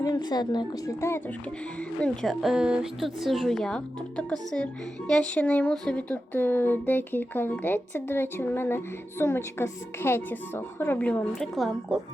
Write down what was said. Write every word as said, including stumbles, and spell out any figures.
Він все одно якось літає трошки. Ну нічого, е, ось тут сижу я, тобто касир. Я ще найму собі тут е, декілька людей. Це, до речі, в мене сумочка з Кеті Сохо. Роблю вам рекламку.